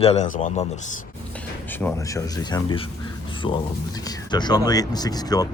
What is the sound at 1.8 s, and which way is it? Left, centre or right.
Speech, centre.